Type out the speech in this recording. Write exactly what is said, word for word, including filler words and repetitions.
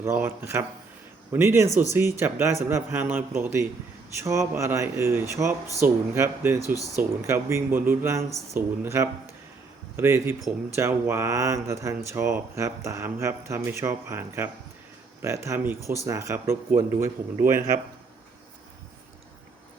รอดนะครับ วันนี้เด่นสุดที่จับได้สำหรับฮานอยปกติชอบอะไรเอ่ยชอบศูนย์ครับเด่นสุดศูนย์ครับวิ่งบนรูปร่างศูนย์นะครับ เลขที่ผมจะวางถ้าท่านชอบครับตามครับถ้าไม่ชอบผ่านครับ และถ้ามีโฆษณาครับรบกวนดูให้ผมด้วยนะครับ